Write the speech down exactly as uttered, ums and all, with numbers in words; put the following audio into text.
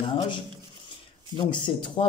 Linge. Donc c'est trois.